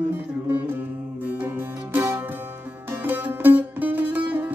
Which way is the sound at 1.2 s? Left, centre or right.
Right.